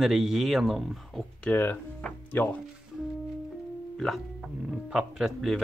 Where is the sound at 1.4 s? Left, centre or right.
Left.